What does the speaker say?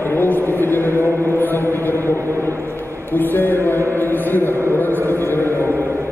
Приволжский федеральный округ, Санкт-Петербург. Кусяева Эльзира, Уральский федеральный округ.